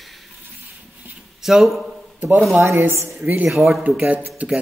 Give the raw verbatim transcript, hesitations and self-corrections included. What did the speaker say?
So the bottom line is really hard to get to get.